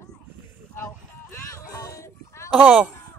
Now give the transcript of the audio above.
Oh.